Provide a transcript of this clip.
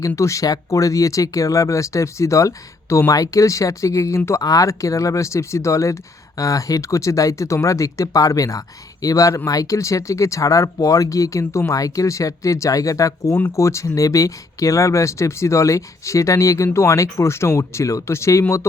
কিন্তু স্যাক করে দিয়েছে কেরালা ব্লাস্টার্স এফসি দল। তো মাইকেল স্যাটরিকে কিন্তু আর কেরালা ব্লাস্টার্স এফসি দলের হেড কোচের দায়িত্বে তোমরা দেখতে পারবে না। এবার মাইকেল স্যাটরিকে ছাড়ার পর গিয়ে কিন্তু মাইকেল স্যাটরির জায়গাটা কোন কোচ নেবে কেরালা ব্লাস্টার্স এফসি দলে, সেটা নিয়ে কিন্তু অনেক প্রশ্ন উঠছিল। তো সেই মতো।